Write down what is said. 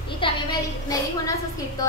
Y también me dijo una suscriptora.